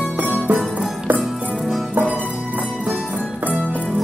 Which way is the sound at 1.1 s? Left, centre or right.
Right.